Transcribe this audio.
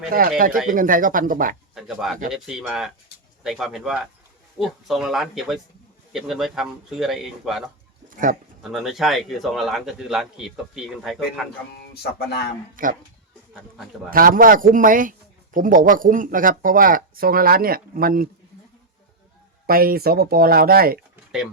ถ้าคิดเป็นเงินไทยก็1,000 กว่าบาท 1,000 กว่าบาทเดี๋ยว FC มาแสดงความเห็นว่าอู้ซองละล้านเก็บไว้เก็บเงินไว้ทำซื้ออะไรเองดีกว่าเนาะ ครับ มันไม่ใช่คือซองละล้านก็คือล้านกีบกับตีเงินไทยก็ เป็น พัน คำสรรพนาม ครับ พันกว่าบาท ถามว่าคุ้มไหม ผมบอกว่าคุ้มนะครับ เพราะว่าซองละล้านเนี่ยมันไปสปปลาวได้